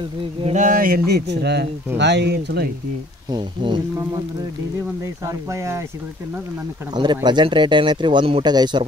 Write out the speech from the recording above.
ಗಿಡ ಹೆಲ್ದಿ ಐತಿ ಸರ, ಕಾಯಿ ಚಲೋ ಐತಿ. ಮಿನಿಮಮ್ ಅಂದ್ರೆ ಡೈಲಿ ಒಂದು 5,000 ರೂಪಾಯಿ ಸಿಗುತ್ತೆ ಅನ್ನೋದು ನನ್ನ ಕಡೆ. ಅಂದರೆ ಪ್ರೆಸೆಂಟ್ ರೇಟ್ ಏನೈತ್ರಿ? ಒಂದು ಮೂಟೆಗೆ 5,000.